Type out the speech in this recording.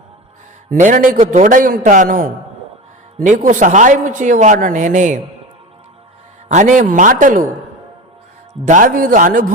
నేను నీకు తోడై ఉంటాను, నీకు సహాయము చేయవాడు నేనే అనే మాటలు దావీదు.